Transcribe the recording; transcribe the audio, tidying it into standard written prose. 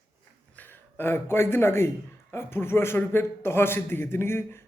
কয়েকদিন আগেই ফুরফুরা শরীফের তহা সিদ্দিকী তিনি কি